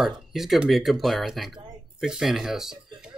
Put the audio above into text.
He's going to be a good player, I think. Big fan of his.